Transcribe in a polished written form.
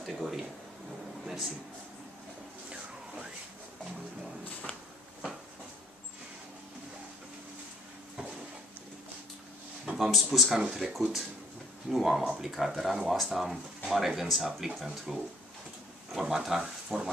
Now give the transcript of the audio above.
Categorie. Mersi. V-am spus că anul trecut nu am aplicat, dar anul ăsta am mare gând să aplic pentru următoarea.